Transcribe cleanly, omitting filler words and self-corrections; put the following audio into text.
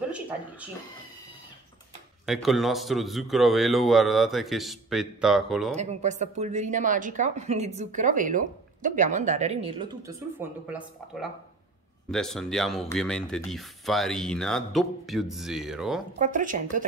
Velocità 10. Ecco il nostro zucchero a velo, guardate che spettacolo. E con questa polverina magica di zucchero a velo dobbiamo andare a riunirlo tutto sul fondo con la spatola. Adesso andiamo ovviamente di farina 00. 430